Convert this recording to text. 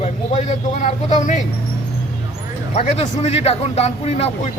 মোবাইলের দোকান আর কোথাও নেই? থাকে তো শুনেছি এখন ডানকুনি না ওই।